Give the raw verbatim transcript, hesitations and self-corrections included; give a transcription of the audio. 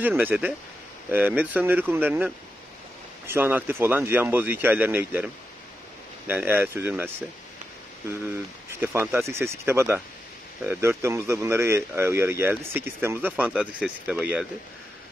Çözülmese de e, Medusa'nın Ölü Kumları'nı şu an aktif olan Cihan Bozu hikayelerine yüklerim. Yani eğer çözülmezse. E, işte Fantastik Sesli Kitaba da e, dört Temmuz'da bunlara uyarı geldi. sekiz Temmuz'da Fantastik Sesli Kitaba geldi.